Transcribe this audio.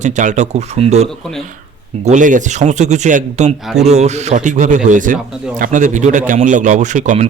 চালটাও খুব সুন্দর গলে গেছে, সমস্ত কিছু একদম পুরো সঠিকভাবে হয়েছে। আপনাদের ভিডিওটা কেমন লাগলো অবশ্যই কমেন্ট।